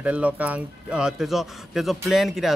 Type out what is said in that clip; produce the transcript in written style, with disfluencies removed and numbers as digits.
लोकांक तेजो प्लॅन कितें.